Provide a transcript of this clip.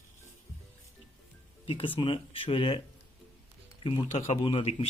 Bir kısmını şöyle yumurta kabuğuna dikmiş.